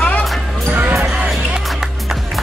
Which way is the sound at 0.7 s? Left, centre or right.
Right.